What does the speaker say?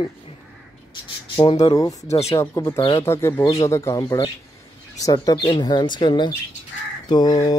On the roof, जैसे आपको बताया था कि बहुत ज़्यादा काम पड़ा है, सेटअप इन्हेंस करना है। तो।